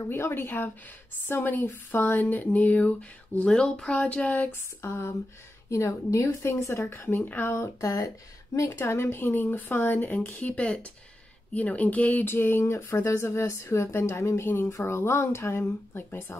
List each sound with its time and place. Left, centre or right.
0.0 s speech: left
4.8 s speech: left
7.5 s speech: left
8.7 s speech: left